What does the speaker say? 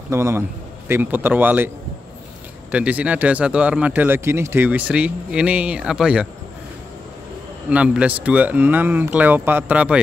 Teman-teman, tim putar walik. Dan di sini ada satu armada lagi nih, Dewi Sri. Ini apa ya? 1626 Cleopatra apa ya?